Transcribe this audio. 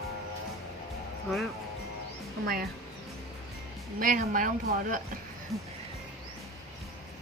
พอแล้ว ทำไมอะ แม่ทำไมต้องพอด้วย